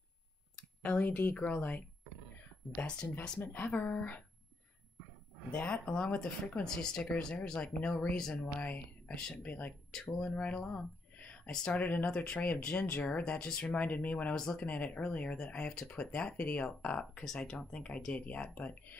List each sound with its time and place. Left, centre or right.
0.8 s speech: left
5.5 s speech: centre
14.3 s speech: centre
14.7 s speech: left